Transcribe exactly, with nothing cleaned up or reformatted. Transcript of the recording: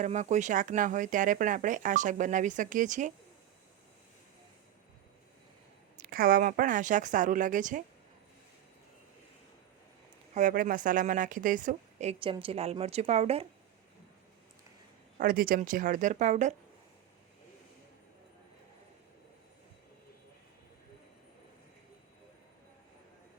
ઘરમાં કોઈ શાક ના હોય ત્યારે પણ આપણે આ શાક બનાવી શકીએ છીએ. ખાવામાં પણ આ શાક સારું લાગે છે. હવે આપણે મસાલામાં નાખી દઈશું એક ચમચી લાલ મરચું પાવડર, અડધી ચમચી હળદર પાવડર,